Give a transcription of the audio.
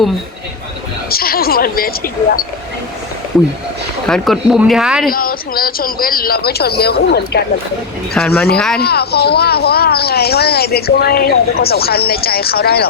ม ช่างมันเบสอีกแล้ว อุ้ย ฮันกดปุ่มดิฮัน เราถึงเราจะชนเบสหรือเราไม่ชนเบสก็เหมือนกันนะ ฮันมานี่ฮัน เพราะว่าไงเบสก็ไม่เราเป็นคนสำคัญในใจเขาได้หรอก.